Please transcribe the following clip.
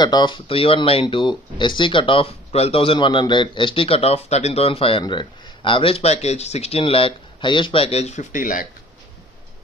Cut off 3192, SC cut off 12,100, ST cut off 13,500. Average package 16 lakh, highest package 50 lakh.